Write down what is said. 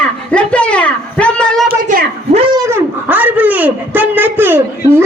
Left Brahma 6.90.